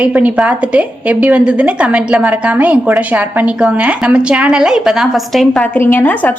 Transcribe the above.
பண்ணி பார்த்துட்டு எப்படி வந்ததுன்னு கமெண்ட்ல மறக்காம என் கூட ஷேர் பண்ணிக்கோங்க. நம்ம சேனலை இப்பதான் ஃபர்ஸ்ட் டைம் பாக்குறீங்கன்னா.